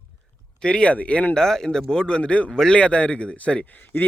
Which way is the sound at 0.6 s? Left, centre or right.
Left.